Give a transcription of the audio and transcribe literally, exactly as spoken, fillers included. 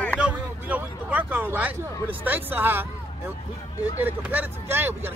We know we, we know we need to work on, right? When the stakes are high and we, in, in a competitive game, we got to.